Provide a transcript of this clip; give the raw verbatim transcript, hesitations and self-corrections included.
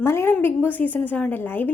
Malayalam big boss season സെവന്റെ ലൈവിൽ.